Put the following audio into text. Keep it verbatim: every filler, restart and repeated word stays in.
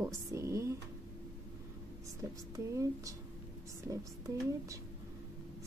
See, slip stitch, slip stitch.